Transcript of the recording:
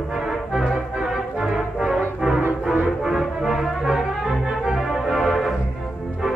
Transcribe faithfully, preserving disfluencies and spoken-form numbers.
(no speech)